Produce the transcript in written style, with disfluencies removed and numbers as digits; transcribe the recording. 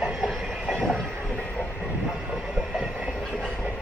(no speech)